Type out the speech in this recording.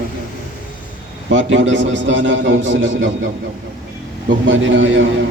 പാർട്ടിയുടെ സംസ്ഥാന കൗൺസിൽ അംഗം ബഹുമാന്യനായ.